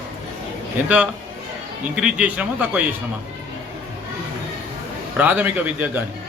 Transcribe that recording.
ఎంత ఇంక్రీజ్ చేసినామా, తక్కువ చేసినామా ప్రాథమిక విద్యకు కానీ?